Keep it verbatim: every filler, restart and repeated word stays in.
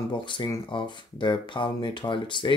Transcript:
Unboxing of the Palmmi toilet seat.